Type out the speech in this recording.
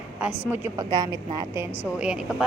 smooth yung paggamit natin. So, ayan,